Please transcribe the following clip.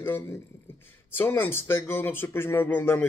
No, co nam z tego, no przypuśćmy, oglądamy